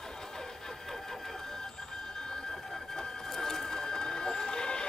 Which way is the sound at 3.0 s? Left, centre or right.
Centre.